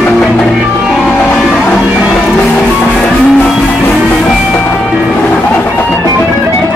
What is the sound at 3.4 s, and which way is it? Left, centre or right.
Music, centre.